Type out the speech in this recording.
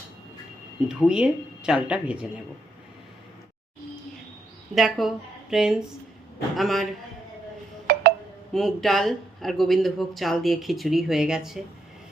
ধুয়ে চালটা ভেজে নেব। দেখো ফ্রেন্ডস, আমার মুগ ডাল আর গোবিন্দভোগ চাল দিয়ে খিচুড়ি হয়ে গেছে।